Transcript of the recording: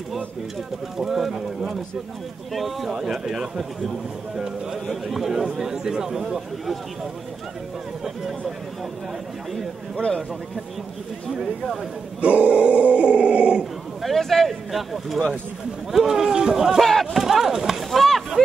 Donc j'ai tapé trois fois, mais et à la fin, j'ai fait le but. Voilà, j'en ai 4. Allez-y.